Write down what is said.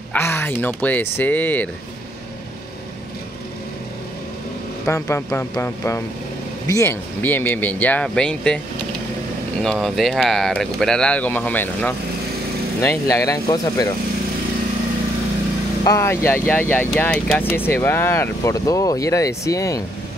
Ay, no puede ser. Pam, pam, pam, pam, pam. Bien, bien, bien, bien. Ya 20 nos deja recuperar algo más o menos, ¿no? No es la gran cosa, pero... Ay, ay, ay, ay, ay. Casi ese bar por 2 y era de 100.